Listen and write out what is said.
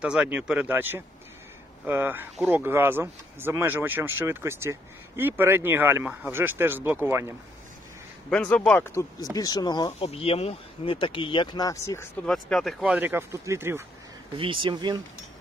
Та задньої передачі, курок газу з обмежувачем швидкості і передній гальма, а вже ж теж з блокуванням. Бензобак тут збільшеного об'єму, не такий, як на всіх 125-х квадриках, тут літрів 8 він.